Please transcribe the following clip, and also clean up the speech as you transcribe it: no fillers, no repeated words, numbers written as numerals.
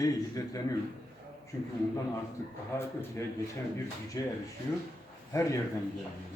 Şiddetleniyor. Çünkü ondan artık daha öteye geçen bir güce erişiyor. Her yerden geliyor.